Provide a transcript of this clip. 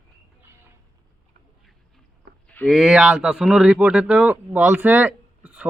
এই আলট্রাসোনোর রিপোর্টে তো বলছে।